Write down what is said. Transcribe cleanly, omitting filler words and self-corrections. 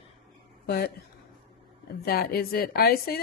But that is it. I say